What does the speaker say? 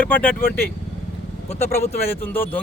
ఏర్పడ్డటువంటి కొత్త ప్రభుత్వం ఏదైతే ఉందో.